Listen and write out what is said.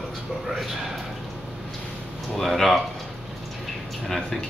Looks about right. Pull that up, and I think